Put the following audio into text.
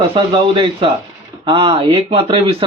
तसा जाऊ द्यायचा. हा एक मात्र विसर.